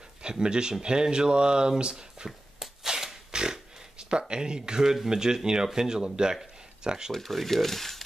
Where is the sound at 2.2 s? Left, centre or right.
Right.